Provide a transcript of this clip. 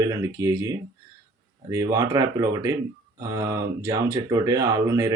అండి కేజీ. అది water Apple ఒకటి, జామ చెట్టు ఒకటి, అల్ల.